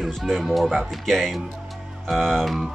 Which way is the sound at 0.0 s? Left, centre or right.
Centre.